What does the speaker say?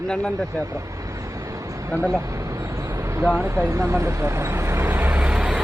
കരിന്തണ്ണന്റെ ക്ഷേത്രം കണ്ടല്ലോ, ഇതാണ് കരിന്തണ്ണന്റെ ക്ഷേത്രം.